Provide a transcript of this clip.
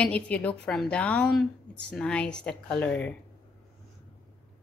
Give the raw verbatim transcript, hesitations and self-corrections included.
And if you look from down, it's nice, the color.